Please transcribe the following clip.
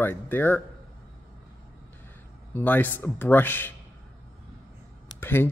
Right there. Nice brush paint.